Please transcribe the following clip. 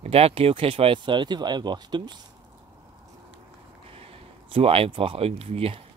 Der Geocache war jetzt relativ einfach, stimmt's? So einfach irgendwie.